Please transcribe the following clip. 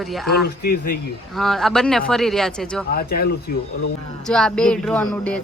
ઓલું સ્થિર થઈ ગયું. હા, આ બંને ફરી રહ્યા છે જો. આ ચાલુ થયું ઓલું. જો આ બે ડ્રોન ઉડે.